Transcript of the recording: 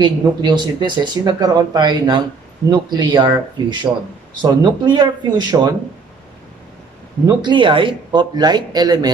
Nucleosynthesis, yung nagkaroon tayo ng nuclear fusion. So, nuclear fusion, nuclei of light elements.